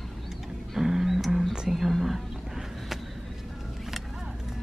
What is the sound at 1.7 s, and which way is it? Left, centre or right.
Whispering, centre.